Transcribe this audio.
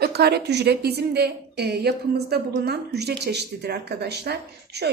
Ökaryot hücre bizim de yapımızda bulunan hücre çeşididir arkadaşlar. Şöyle.